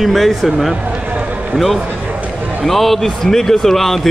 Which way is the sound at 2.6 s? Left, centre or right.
Centre.